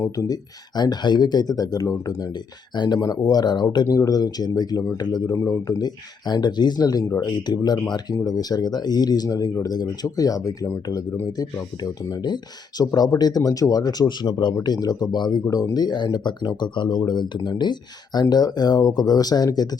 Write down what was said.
అవుతుంది. అండ్ హైవేకి అయితే దగ్గరలో ఉంటుందండి. అండ్ మన ORR outer ring road దగ్గర నుంచి 80 కిలోమీటర్ల దూరంలో ఉంటుంది. And regional ring road, ఈ RRR marking కూడా వేశారు కదా, ఈ regional ring road దగ్గర నుంచి ఒక 50 కిలోమీటర్ల దూరం అయితే ప్రాపర్టీ అవుతుందండి. సో ప్రాపర్టీ అయితే మంచి వాటర్ సోర్స్ ఉన్న ప్రాపర్టీ. ఇందులో ఒక బావి కూడా ఉంది. అండ్ పక్కన ఒక కాలువ కూడా వెళ్తుందండి. అండ్ ఒక వ్యవసాయానికి అయితే.